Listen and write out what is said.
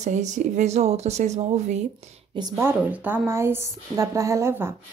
Vocês, e vez ou outra, vocês vão ouvir esse barulho, tá? Mas dá pra relevar.